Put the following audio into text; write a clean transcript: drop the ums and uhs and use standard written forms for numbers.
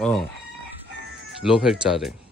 ꯂꯣ ꯐꯦꯛ ꯆꯥꯔꯦ꯫